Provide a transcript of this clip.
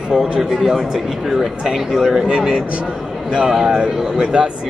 Fold your video into equirectangular image. No, with us,